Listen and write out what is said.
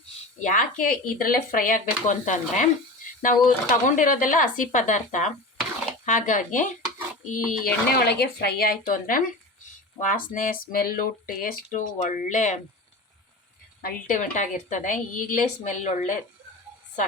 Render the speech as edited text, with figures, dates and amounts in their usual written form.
ಯಾಕೆ ಇದರಲ್ಲೇ ಫ್ರೈ ಆಗಬೇಕು ಅಂತಂದರೆ, ನಾವು ತಗೊಂಡಿರೋದೆಲ್ಲ ಹಸಿ ಪದಾರ್ಥ. ಹಾಗಾಗಿ ಈ ಎಣ್ಣೆ ಒಳಗೆ ಫ್ರೈ ಆಯಿತು ಅಂದರೆ ವಾಸನೆ, ಸ್ಮೆಲ್ಲು, ಟೇಸ್ಟು ಒಳ್ಳೆ ಅಲ್ಟಿಮೇಟ್ ಆಗಿರ್ತದೆ. ಈಗಲೇ ಸ್ಮೆಲ್ ಒಳ್ಳೆ.